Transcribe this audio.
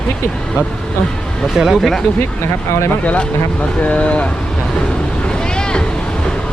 พริกดิ เราเจอแล้วเจอแล้ว ดูพริกดูพริกนะครับ เอาอะไรบ้าง เราเจอแล้ว นะครับ เราเจอ